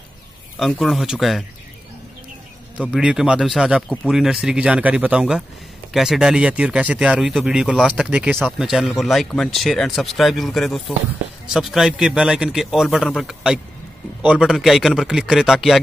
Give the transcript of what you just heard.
अंकुरण हो चुका है। तो वीडियो के माध्यम से आज आपको पूरी नर्सरी की जानकारी बताऊंगा, कैसे डाली जाती है और कैसे तैयार हुई। तो वीडियो को लास्ट तक देखें, साथ में चैनल को like, comment, share and subscribe जरूर करें दोस्तों। सब्सक्राइब के बेल आइकन के ऑल बटन के आइकन पर क्लिक करें ताकि आगे।